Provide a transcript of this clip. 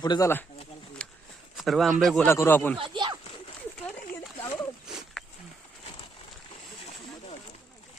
पुढे चला, सर्व आंबे गोळा करू आपण.